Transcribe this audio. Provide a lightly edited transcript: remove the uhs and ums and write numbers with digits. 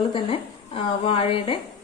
അതുപോലെ തന്നെ വാഴയുടെ